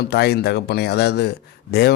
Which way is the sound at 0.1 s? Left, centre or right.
Left.